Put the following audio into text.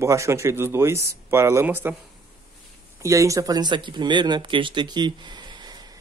Borrachante aí dos dois paralamas, tá? E aí a gente tá fazendo isso aqui primeiro, né? Porque a gente tem que